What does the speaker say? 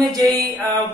যেই